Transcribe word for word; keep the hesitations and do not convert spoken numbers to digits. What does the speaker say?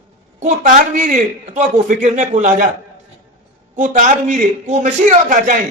ကိုသားသမီးတွေအတွက်ကိုဖီကရနဲ့ကိုလာကြကိုသားသမီးတွေကိုမရှိတော့အခါကျရင်။